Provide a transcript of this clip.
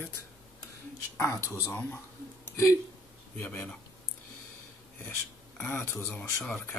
És áthúzom, hülye béna, és áthúzom a sarkát.